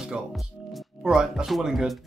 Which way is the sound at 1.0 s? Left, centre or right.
Centre.